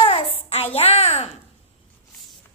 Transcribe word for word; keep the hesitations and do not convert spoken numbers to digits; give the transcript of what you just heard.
Yes, I am.